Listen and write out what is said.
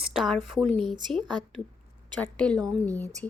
Star ফুল নিয়েছি আর 4টে long নিয়েছি।